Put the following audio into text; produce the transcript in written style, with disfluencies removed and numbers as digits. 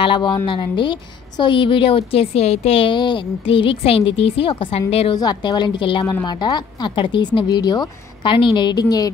చాలా బాగున్నానండి. సో ఈ వీడియో వచ్చేసి అయితే 3 వీక్స్ అయింది తీసి. ఒక సండే రోజు అత్తయ్య వాళ్ళ ఇంటికి వెళ్ళామన్నమాట. అక్కడ తీసిన వీడియో, కానీ నేను ఎడిటింగ్.